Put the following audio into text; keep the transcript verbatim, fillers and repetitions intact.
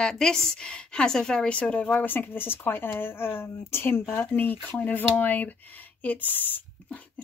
Uh, this has a very sort of, I always think of this as quite a um, Tim Burton-y kind of vibe. It's,